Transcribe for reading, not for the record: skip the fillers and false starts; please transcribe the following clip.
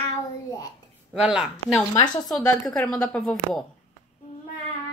Vai lá. Não, marcha soldado que eu quero mandar pra vovó.